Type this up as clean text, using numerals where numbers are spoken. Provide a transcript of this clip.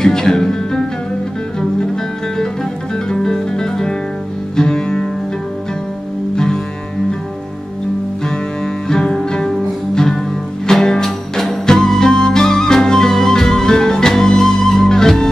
You can.